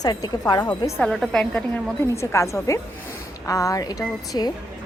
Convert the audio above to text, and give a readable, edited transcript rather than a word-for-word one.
Side থেকে ফাড়া হবে। সালোয়ারটা প্যান্ট কাটিং এর মধ্যে, নিচে কাজ হবে। আর এটা হচ্ছে